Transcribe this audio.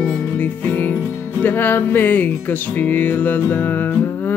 Only thing that make us feel alive.